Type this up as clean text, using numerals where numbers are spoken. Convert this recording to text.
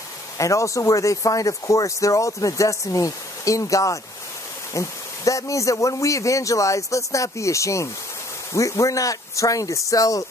And also where they find, of course, their ultimate destiny in God. And that means that when we evangelize, let's not be ashamed. We're not trying to sell.